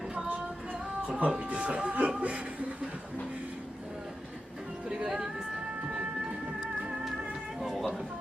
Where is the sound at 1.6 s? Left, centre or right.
Right.